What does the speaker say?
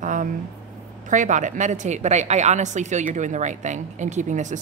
Pray about it, meditate. But I honestly feel you're doing the right thing in keeping this a